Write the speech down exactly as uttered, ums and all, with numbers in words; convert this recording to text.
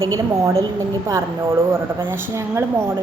എന്തെങ്കിലും മോഡൽ ഉണ്ടെങ്കിൽ പറഞ്ഞോളൂ പറഞ്ഞിട്ട്. പക്ഷേ ഞങ്ങൾ മോഡൽ.